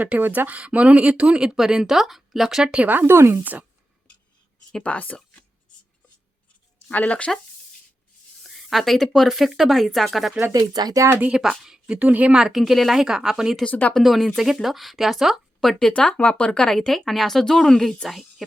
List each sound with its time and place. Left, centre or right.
0.0 s speech: right; by 2.8 s centre
2.8 s speech: right
3.4 s speech: right
4.7 s speech: centre
6.8 s speech: centre
8.4 s speech: centre
10.5 s speech: right
11.2 s speech: centre
13.7 s speech: centre
13.9 s speech: centre
15.9 s speech: centre